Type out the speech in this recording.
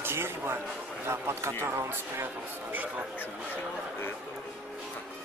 Дерево, да, под которое он спрятался. Что? Чучело это.